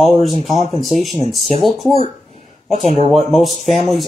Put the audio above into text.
in compensation in civil court? That's under what most families